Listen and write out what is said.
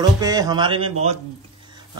पे हमारे में बहुत।